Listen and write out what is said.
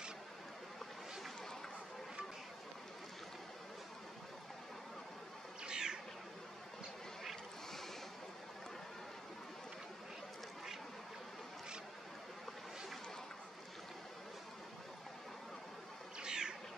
(no speech)